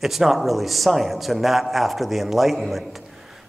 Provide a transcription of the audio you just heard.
It's not really science, and that after the Enlightenment.